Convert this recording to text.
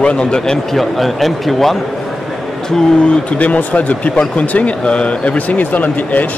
Run on the MP1 to demonstrate the people counting. Everything is done on the edge.